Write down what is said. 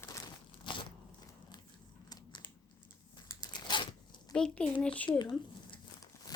Bekleyin, açıyorum.